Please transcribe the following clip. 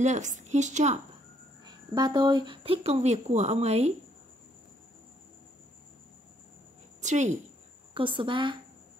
Loves his job. Ba tôi thích công việc của ông ấy. 3. Câu số 3.